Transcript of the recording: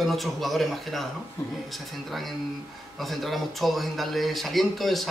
Nuestros jugadores más que nada, ¿no? Se centran en, nos centráramos todos en darle ese aliento,